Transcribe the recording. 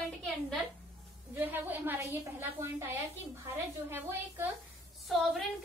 के अंदर जो है वो हमारा ये पहला पॉइंट आया कि भारत जो है वो एक सॉवरेन।